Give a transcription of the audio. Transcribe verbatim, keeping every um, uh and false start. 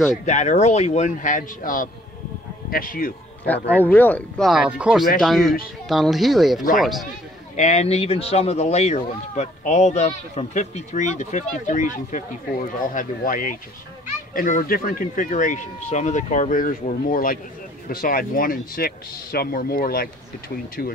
Good. That early one had uh, S U Uh, oh, really? Well, of course, Don, Donald Healey, of right. course. And even some of the later ones, but all the, from fifty-three, the fifty-threes and fifty-fours all had the Y Hs. And there were different configurations. Some of the carburetors were more like beside one and six, some were more like between two and